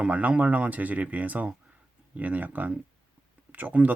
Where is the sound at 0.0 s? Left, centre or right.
Right.